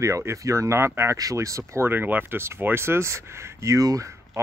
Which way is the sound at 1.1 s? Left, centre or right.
Right.